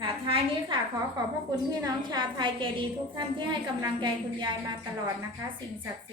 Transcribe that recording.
ค่ะท้ายนี้ค่ะขอขอบพระคุณพี่น้องชาวไทยใจดีทุกท่านที่ให้กำลังใจคุณยายมาตลอดนะคะ สิ่งศักดิ์สิทธิ์